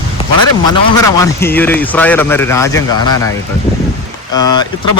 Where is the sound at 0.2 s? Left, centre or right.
Centre.